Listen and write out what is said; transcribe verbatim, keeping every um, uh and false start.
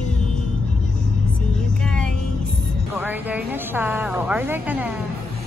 See you guys! O-order na siya. O-order ka na.